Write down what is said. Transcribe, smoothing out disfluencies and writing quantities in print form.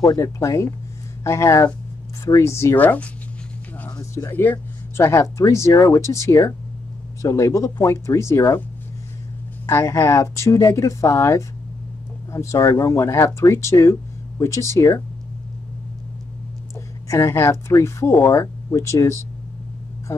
Coordinate plane. I have 3, 0. Let's do that here. So I have 3, 0, which is here. So label the point 3, 0. I have 2, negative 5. I'm sorry, wrong one. I have 3, 2, which is here. And I have 3, 4, which is